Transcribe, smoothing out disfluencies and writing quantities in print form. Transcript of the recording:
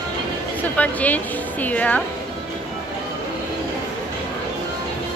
Super change cereal.